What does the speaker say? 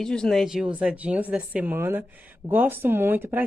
Vídeos, né, de usadinhos da semana. Gosto muito pra